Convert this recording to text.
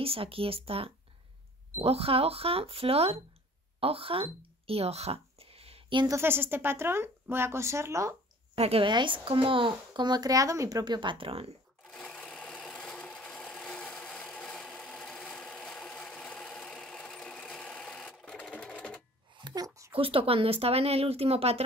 Aquí está hoja, hoja, flor, hoja y hoja. Y entonces este patrón voy a coserlo para que veáis cómo he creado mi propio patrón. Justo cuando estaba en el último patrón,